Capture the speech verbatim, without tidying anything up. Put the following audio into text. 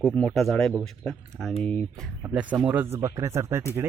खूप मोठा झाड आहे, बघू शकता. आणि आपल्या समोरच बकऱ्या चरतायत तिकडे.